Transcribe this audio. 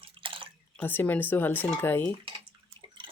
ಹಸಿಮೆಣಸು, ಹಲಸಿನಕಾಯಿ.